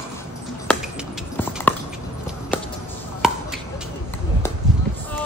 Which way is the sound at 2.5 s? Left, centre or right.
Centre.